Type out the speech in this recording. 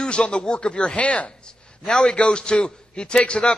On the work of your hands. Now he goes to, he takes it up.